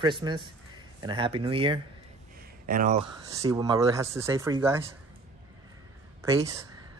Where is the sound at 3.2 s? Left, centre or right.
Centre.